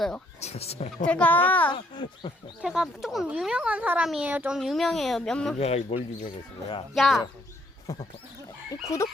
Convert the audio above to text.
제가 조금 유명한 사람이에요. 좀 유명해요. 몇 명. 유명하게 뭘 유명했어, 뭐야? 야. 이 구독.